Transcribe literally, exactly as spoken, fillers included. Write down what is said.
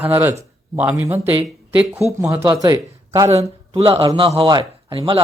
राहणारच. मामी म्हणते, ते खूप महत्वाचं आहे, कारण तुला अर्णव हवाय आणि मला.